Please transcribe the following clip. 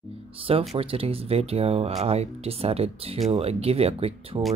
So for today's video, I decided to give you a quick tour.